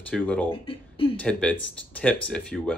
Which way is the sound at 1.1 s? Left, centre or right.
Centre.